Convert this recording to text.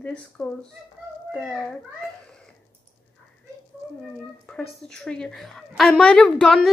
This goes back. And you press the trigger. I might have done this.